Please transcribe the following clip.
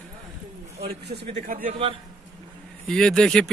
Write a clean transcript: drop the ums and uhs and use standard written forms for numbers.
और पीछे से भी दिखा दीजिए एक बार। ये देखिए।